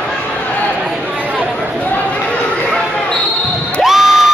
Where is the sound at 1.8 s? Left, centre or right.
Left.